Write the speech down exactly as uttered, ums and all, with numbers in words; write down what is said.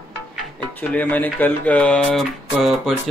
Actually मैंने कल purchase.